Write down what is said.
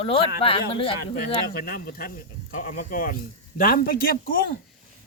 โลดว่าเอามาเลือดอยู่เฮือน แล้วค่อยนำบ่ทันเขาเอามาก่อน ดำไปเก็บกุ้ง